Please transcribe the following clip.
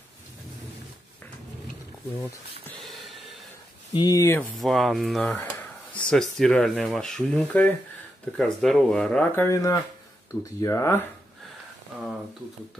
Такой вот. И ванна со стиральной машинкой. Такая здоровая раковина. Тут я. А тут вот.